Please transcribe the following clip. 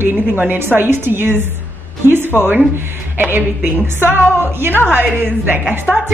Do anything on it. So I used to use his phone and everything. So you know how it is, like I started.